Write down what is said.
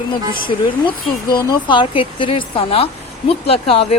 Düşürür, mutsuzluğunu fark ettirir sana. Mutlaka ve